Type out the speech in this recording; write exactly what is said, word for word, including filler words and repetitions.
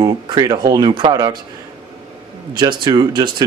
Create a whole new product just to just to.